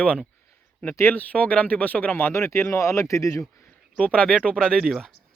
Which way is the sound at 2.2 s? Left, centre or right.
Left.